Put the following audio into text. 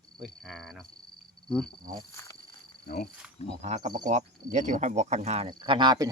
เฮ้ยหาเนาะ เอา เอา เอาหากับประกอบ เดี๋ยวสิให้บอกคันหาเนี่ย คันหาเป็น